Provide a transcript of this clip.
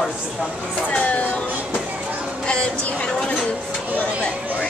So, do you kind of want to move a little bit forward?